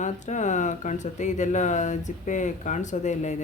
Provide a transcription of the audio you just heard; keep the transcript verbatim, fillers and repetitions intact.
ಮಾತ್ರ ಕಾಣಿಸುತ್ತೆ. ಇದೆಲ್ಲ ಜಿಪ್ಪೆ ಕಾಣಿಸೋದೇ ಇಲ್ಲ ಇದೆ.